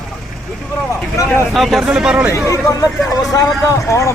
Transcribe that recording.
ആ, പറഞ്ഞോളി പറഞ്ഞോളി. ഈ കൊല്ലത്തെ അവസാനത്തെ ഓണം.